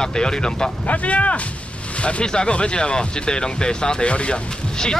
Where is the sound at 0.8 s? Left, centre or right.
Left.